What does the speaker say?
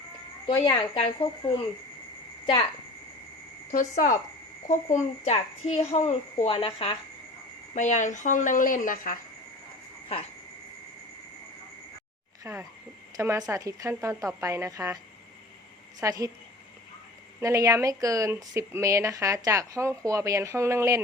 ตัวอย่างการควบคุม จะ ทดสอบควบคุมจากที่ห้องครัวนะคะ มายังห้องนั่งเล่นนะคะ ค่ะ ค่ะ จะมาสาธิตขั้นตอนต่อไปนะคะ สาธิต ในระยะไม่เกิน 10 เมตรนะคะ จากห้องครัวไปยังห้องนั่งเล่น